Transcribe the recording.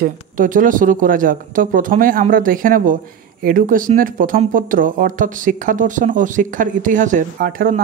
তো চলো শুরু করা যাক। তো প্রথমে আমরা দেখে নেব এডুকেশনের প্রথম পত্র অর্থাৎ শিক্ষা দর্শন ও শিক্ষার ইতিহাসের 18।